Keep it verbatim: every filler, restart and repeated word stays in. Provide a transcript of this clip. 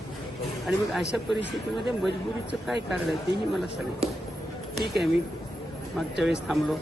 आणि मग अशा परिस्थितीमध्ये मजबुरीचं काय कारण आहे तेही मला सांगा. ठीक आहे, मी मागच्या वेळेस थांबलो.